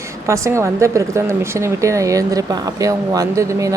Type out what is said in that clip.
பசங்க வந்த பிறகு தான் அந்த மிஷினை விட்டு நான் எழுந்திருப்பேன். அப்படியே அவங்க வந்ததுமே.